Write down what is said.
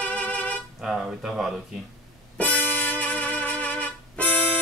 Ah, oitavado aqui.